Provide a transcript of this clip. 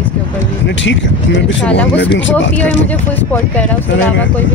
इसके ऊपर भी। नहीं, ठीक है, मैं भी उनसे बात करता हूँ। मुझे फुल सपोर्ट कर रहा है, उसके अलावा कोई।